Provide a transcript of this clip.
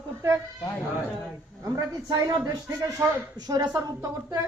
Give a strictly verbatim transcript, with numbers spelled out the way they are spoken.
করতে? আমরা কি চাই না দেশ থেকে স্বৈরাচার মুক্ত করতে?